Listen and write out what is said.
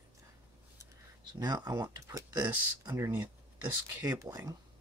So now I want to put this underneath this cabling.